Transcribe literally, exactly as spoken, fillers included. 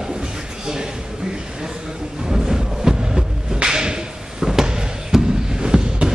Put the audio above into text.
Видишь, просто.